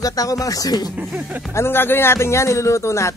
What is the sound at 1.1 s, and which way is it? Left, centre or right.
Speech, right.